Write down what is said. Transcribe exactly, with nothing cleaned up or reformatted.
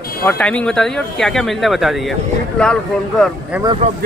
और टाइमिंग बता दीजिए और क्या क्या मिलता है बता दीजिए। लाल सोनकर, फेमस ऑफ।